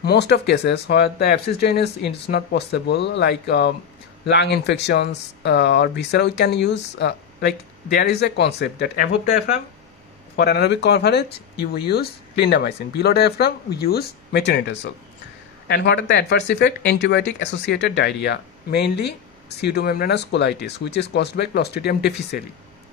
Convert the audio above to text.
Most of cases where the abscess drainage is not possible, like lung infections or viscera, we can use like there is a concept that above diaphragm for anaerobic coverage you use clindamycin, below diaphragm we use metronidazole. And what are the adverse effect? Antibiotic associated diarrhea, mainly pseudomembranous colitis, which is caused by Clostridium difficile.